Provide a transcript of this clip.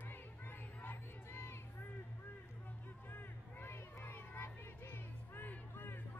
Free, free the refugees! Free, free the refugees! Free, free the refugees! Free, free.